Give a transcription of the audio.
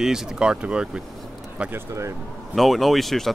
Easy car to work with. Like yesterday, no issues.